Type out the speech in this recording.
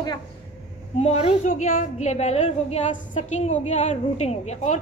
गया, मॉरल्स हो गया, ग्लेबेलर हो गया, सकिंग हो गया, रूटिंग हो गया। और।